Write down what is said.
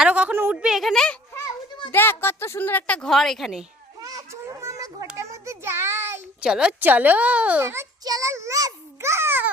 আরো কখনো উঠবি এখানে? দেখ কত সুন্দর একটা ঘর এখানে। হ্যাঁ, চলো আমরা ঘরটার মধ্যে যাই। চলো চলো। চলো চলো, let's go.